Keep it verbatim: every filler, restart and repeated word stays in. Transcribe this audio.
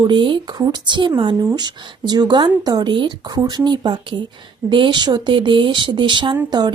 করে ঘুরছে মানুষ যুগান্তরের ঘূর্ণিপাকে, দেশ হতে দেশ দেশান্তরে।